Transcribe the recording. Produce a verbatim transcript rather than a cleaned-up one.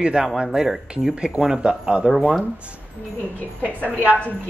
You that one later. Can you pick one of the other ones? You can get, pick somebody out to